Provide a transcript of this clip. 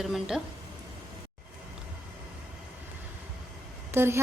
Measurement. तर ह्या.